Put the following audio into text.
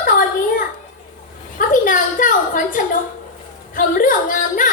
ตอนเนี้ย พระพี่นางเจ้าขวัญชนก ทำเรื่องงามหน้า